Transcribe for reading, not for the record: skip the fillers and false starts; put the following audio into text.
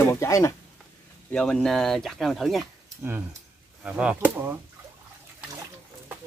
Một trái nè. Giờ mình chặt ra mình thử nha. Ừ. Phải không?